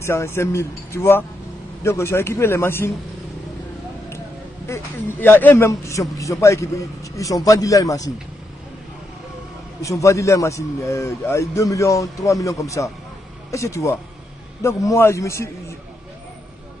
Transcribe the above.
5 000, tu vois. Donc, ils ont équipé les machines. Et il y a eux-mêmes qui sont pas équipés, ils ont vendu leurs machines. Ils ont vendu leurs machines à 2 millions, 3 millions comme ça. Est-ce que tu vois? Donc moi, je me suis.